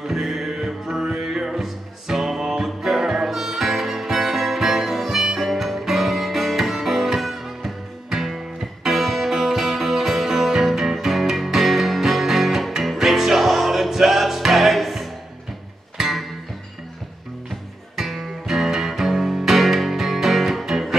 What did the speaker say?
Hear prayers, some of the girls. Reach out and touch faith.